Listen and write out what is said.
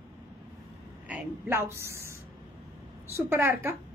And blouse சூப்பரா இருக்கா?